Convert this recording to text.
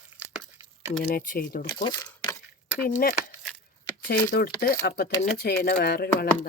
ഇങ്ങനെ ചെയ്ത് കൊടുക്കും. പിന്നെ ചെയ്ത് കൊടുത്ത് അപ്പം തന്നെ ചെയ്യണ വേറൊരു വളം.